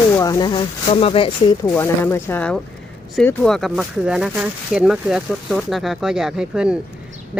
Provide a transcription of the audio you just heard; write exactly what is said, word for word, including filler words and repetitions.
ถั่วนะคะ ก็มาแวะซื้อถั่วนะคะ เมื่อเช้า ซื้อถั่วกับมะเขือนะคะ เห็นมะเขือสดๆนะคะ ก็อยากให้เพื่อน